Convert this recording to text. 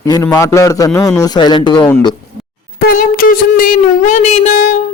నేను మాట్లాడతాను, నువ్వు సైలెంట్గా ఉండు. పొలం చూసింది నువ్వా నేనా?